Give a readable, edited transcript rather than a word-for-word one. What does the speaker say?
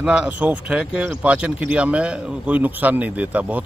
इतना सॉफ्ट है कि पाचन क्रिया में कोई नुकसान नहीं देता, बहुत।